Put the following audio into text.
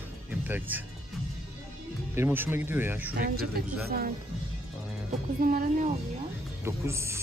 Impact. Benim hoşuma gidiyor ya. Şu renkleri de güzel. Aynen. 9 numara ne oluyor? 9.